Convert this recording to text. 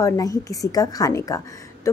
और ना ही किसी का खाने का। तो।